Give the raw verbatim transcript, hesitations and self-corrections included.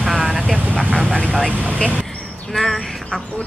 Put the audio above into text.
Uh, nanti aku bakal balik lagi, oke? Nah, aku.